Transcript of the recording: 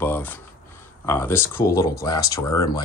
Above this cool little glass terrarium.